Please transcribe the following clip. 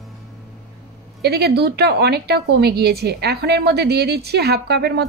এদিকে দুধটা অনেকটা কমে গিয়েছে। এখন এর মধ্যে দিয়ে দিচ্ছি হাফ কাপের মতো।